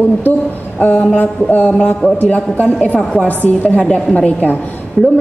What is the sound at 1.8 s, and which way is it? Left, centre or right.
A woman's voice, left.